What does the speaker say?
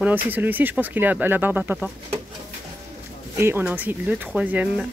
On a aussi celui-ci, je pense qu'il est à la barbe à papa. Et on a aussi le troisième.